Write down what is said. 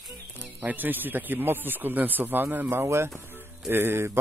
Najczęściej takie mocno skondensowane, małe,